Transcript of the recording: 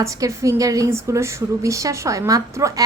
আজকের ফিঙ্গার রিংসগুলো শুরু, বিশ্বাস হয় মাত্র।